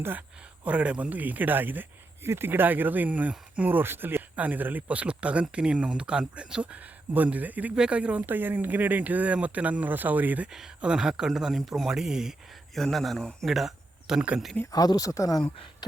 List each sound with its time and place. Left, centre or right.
0.2 s speech: right
2.2 s speech: right
4.4 s speech: right
8.3 s speech: right
10.8 s a man's voice: centre
11.9 s speech: centre
12.7 s a man's voice: centre
14.2 s speech: centre
15.2 s speech: left